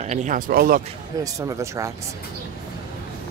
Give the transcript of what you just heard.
Any house. Oh, look, there's some of the tracks.